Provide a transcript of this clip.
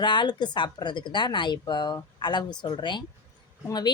ஆளுக்கு சாப்பிட்றதுக்கு தான் நான் இப்போ அளவு சொல்கிறேன். உங்கள்.